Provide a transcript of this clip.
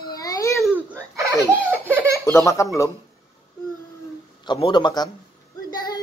Hey, udah makan belum? Kamu udah makan? Udah.